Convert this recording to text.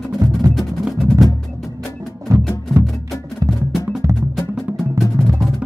(no speech)